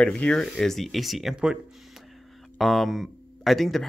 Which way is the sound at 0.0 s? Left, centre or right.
Left.